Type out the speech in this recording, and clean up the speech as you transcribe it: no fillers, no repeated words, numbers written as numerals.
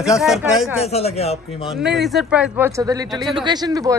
अच्छा, सरप्राइज कैसा लगे आपको ईमान? नहीं, सरप्राइज बहुत अच्छा था, लिटरली लोकेशन भी बहुत।